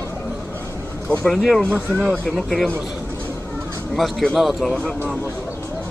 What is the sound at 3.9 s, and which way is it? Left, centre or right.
Speech, centre.